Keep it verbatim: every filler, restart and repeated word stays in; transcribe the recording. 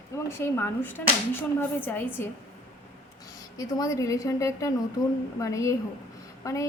এবং সেই মানুষটা না ভীষণভাবে চাইছে যে তোমাদের রিলেশনটা একটা নতুন মানে ইয়ে হোক, মানে।